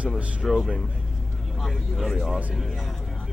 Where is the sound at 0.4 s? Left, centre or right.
Centre.